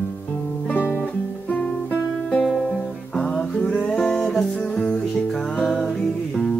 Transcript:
溢れ出す光。